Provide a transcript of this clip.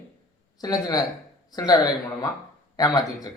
சின்ன சின்ன சில்லறை வேலைகள் மூலமாக ஏமாற்றிட்டு.